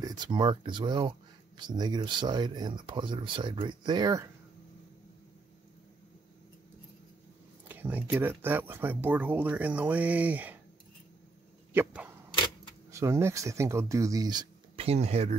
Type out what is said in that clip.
It's marked as well. It's the negative side and the positive side right there. Can I get at that with my board holder in the way? Yep. So next I think I'll do these pin headers.